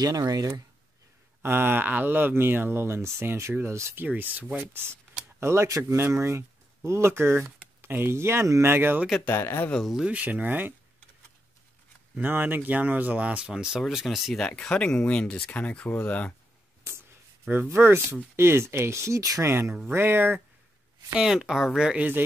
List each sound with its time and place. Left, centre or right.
0.0 s speech: right
1.4 s speech: right
4.0 s speech: right
5.4 s speech: right
9.3 s speech: left
10.0 s speech: right
12.2 s speech: right
13.5 s speech: centre
14.4 s speech: centre
17.7 s speech: right
19.4 s speech: right
19.9 s speech: right
21.2 s speech: centre